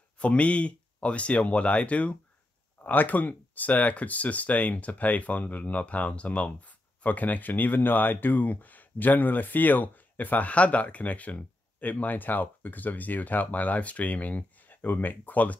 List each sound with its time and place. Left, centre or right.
0.2 s speech: left
2.8 s speech: left